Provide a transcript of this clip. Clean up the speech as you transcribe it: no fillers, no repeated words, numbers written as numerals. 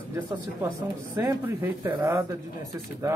Dessa situação sempre reiterada de necessidade.